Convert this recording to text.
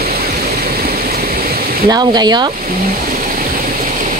Laom kayo?